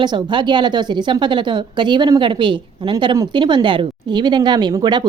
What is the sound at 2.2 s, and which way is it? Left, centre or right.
A woman's voice, right.